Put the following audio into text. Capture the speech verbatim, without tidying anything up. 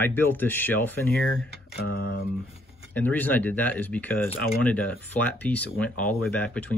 I built this shelf in here, um, and the reason I did that is because I wanted a flat piece that went all the way back between.